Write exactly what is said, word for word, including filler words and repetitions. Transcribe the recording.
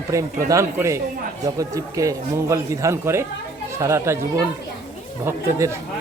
প্রেম প্রদান করে জগৎজীবকে মঙ্গল বিধান করে সারাটা জীবন ভক্তদের।